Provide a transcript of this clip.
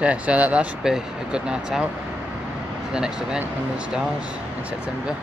Yeah, so that should be a good night out for the next event, Under the Stars, in September.